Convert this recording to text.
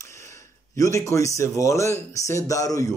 Ljudi koji se vole se daruju.